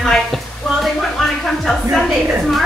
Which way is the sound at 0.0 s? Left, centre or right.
Centre.